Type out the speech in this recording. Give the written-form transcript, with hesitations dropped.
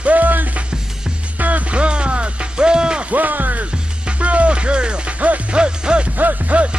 Bang! Mid class, backwards, Brookie, hey, hey, hey, hey, hey.